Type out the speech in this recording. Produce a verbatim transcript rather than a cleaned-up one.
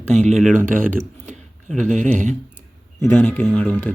ಇಲ್ಲಿ ಹೇಳುವಂತಹದ್ದು. ಹೇಳಿದರೆ ನಿಧಾನಕ್ಕೆ ಮಾಡುವಂಥದ್ದು.